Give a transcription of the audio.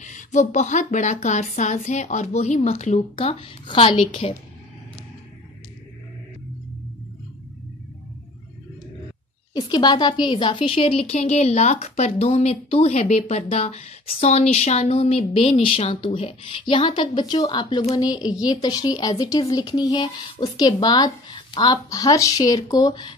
वो बहुत बड़ा कारसाज है और वही मखलूक का खालिक है। इसके बाद आप ये इजाफी शेर लिखेंगे, लाख पर्दों में तू है बेपर्दा, सौ निशानों में बेनिशान तू है। यहाँ तक बच्चों आप लोगों ने ये तशरीह as it is लिखनी है। उसके बाद आप हर शेर को